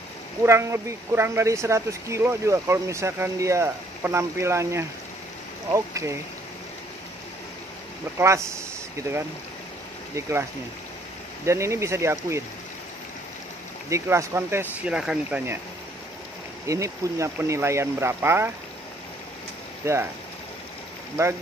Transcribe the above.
Kurang dari 100 kilo juga kalau misalkan dia penampilannya oke, berkelas gitu kan di kelasnya. Dan ini bisa diakuin di kelas kontes, silahkan ditanya ini punya penilaian berapa. Dan bagi